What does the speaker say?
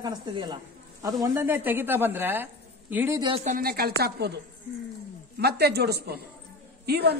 ಕಾಣಿಸ್ತಿದೆಯಲ್ಲ, ಅದು ಒಂದೊಂದೇ ತೆಗಿತಾ ಬಂದ್ರೆ ಇಡೀ ದೇವಸ್ಥಾನನೇ ಕಳಚಾಕ್ಬೋದು, ಮತ್ತೆ ಜೋಡಿಸ್ಬೋದು. ಈ ಒಂದು.